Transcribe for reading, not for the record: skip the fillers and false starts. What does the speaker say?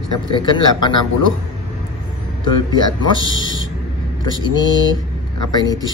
Snapdragon 860, Dolby Atmos. Terus ini apa ini?